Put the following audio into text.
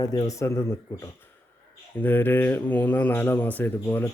ദിവസം ഇത് നിൽക്കും കേട്ടോ. ഇതൊരു 3-4 മാസം ഇതുപോലെ.